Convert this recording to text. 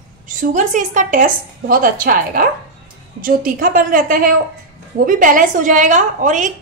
sugar से इसका test बहुत अच्छा आएगा, जो तीखापन रहता है वो भी बैलेंस हो जाएगा और एक